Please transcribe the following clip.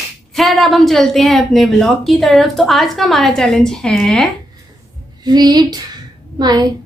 खैर, अब हम चलते हैं अपने व्लॉग की तरफ। तो आज का हमारा चैलेंज है रीड my.